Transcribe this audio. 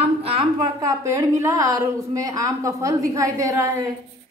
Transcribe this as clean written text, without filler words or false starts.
आम का पेड़ मिला और उसमें आम का फल दिखाई दे रहा है।